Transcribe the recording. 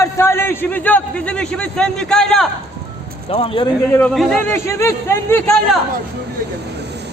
Ersay'la işimiz yok. Bizim işimiz sendikayla. Tamam, yarın gelir o zaman. Bizim işimiz sendikayla.